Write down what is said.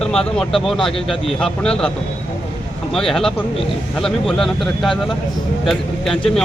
तर माझा मोठा भाऊ नागेश गादी हा पुण्याला राहतो. मग ह्याला मी बोलल्यानंतर काय झालं, त्यांचे.